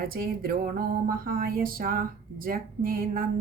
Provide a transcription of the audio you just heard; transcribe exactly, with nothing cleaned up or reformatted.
ദ്രോണോ മഹായശാ ജജ്ഞേ.